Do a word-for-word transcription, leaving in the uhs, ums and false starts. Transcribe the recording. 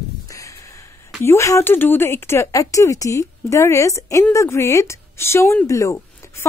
You have to do the acti- activity there is in the grid shown below.